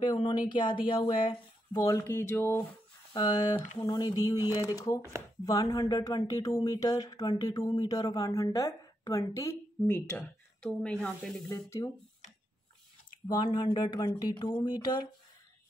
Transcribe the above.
पे उन्होंने क्या दिया हुआ है, वॉल की जो उन्होंने दी हुई है, देखो 122 मीटर, 22 मीटर और 120 मीटर। तो मैं यहाँ पे लिख लेती हूँ 122 मीटर।